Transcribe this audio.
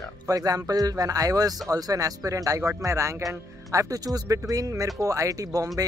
For example, when I was also an aspirant, I got my rank and I have to choose between मेरे को IIT Bombay.